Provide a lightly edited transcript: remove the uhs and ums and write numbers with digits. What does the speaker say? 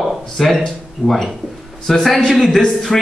Z, Y. So essentially this three